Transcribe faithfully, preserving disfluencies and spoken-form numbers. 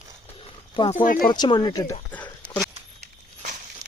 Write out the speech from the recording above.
അപ്പോൾ കുറച്ച് മണ്ണിട്ടിട്ട്.